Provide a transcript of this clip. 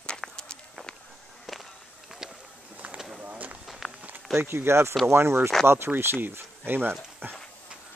Thank you, God, for the wine we're about to receive. Amen.